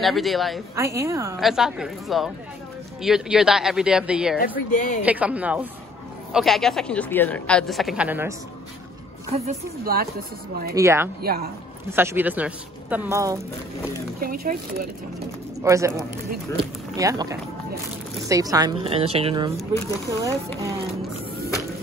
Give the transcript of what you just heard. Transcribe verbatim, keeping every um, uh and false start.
Everyday life. I am. Exactly. So you're you're that every day of the year. Every day. Pick something else. Okay, I guess I can just be a, uh, the second kind of nurse. Because this is black, this is white. Yeah. Yeah. So I should be this nurse. The mo. Can we try two at a time? Or is it one? Yeah? Okay. Yeah. Save time in the changing room. Ridiculous and...